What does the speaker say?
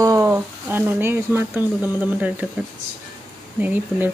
Oh, anu nih wis mateng tuh teman-teman dari dekat. Nah, ini bener.